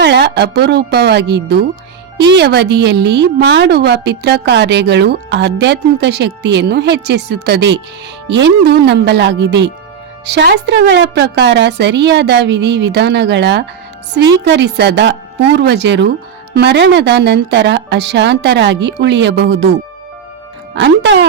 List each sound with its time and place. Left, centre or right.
0.0 s a woman's voice: right
20.7 s a woman's voice: right